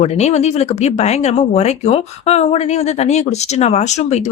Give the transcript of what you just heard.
உடனே வந்து இவளுக்கு அப்படியே பயங்கரமா உரைக்கும். உடனே வந்து தண்ணியை குடிச்சிட்டு நான் வாஷ்ரூம் போயிட்டு.